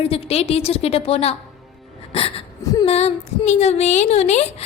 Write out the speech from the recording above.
அழுதுகிட்டே டீச்சர் கிட்ட போனா. மேம், நீங்கள் வேணும்னே.